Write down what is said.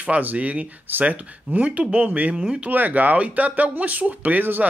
Fazerem, certo? Muito bom mesmo, muito legal. E tem até algumas surpresas.